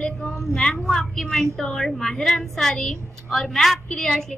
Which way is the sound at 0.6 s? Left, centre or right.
Centre.